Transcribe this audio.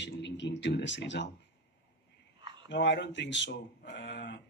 Linking to this result? No, I don't think so.